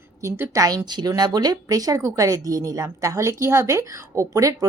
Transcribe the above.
কিন্তু টাইম ছিল না বলে প্রেশার কুকারে দিয়ে নিলাম। তাহলে কি হবে, ওপরের।